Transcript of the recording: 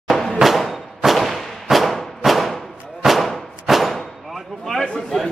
Êtes-vous prêts?